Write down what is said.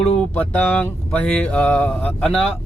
પતંગ, પછી અના.